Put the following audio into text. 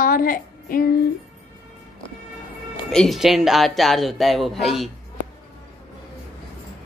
है इन instant charge होता है वो भाई।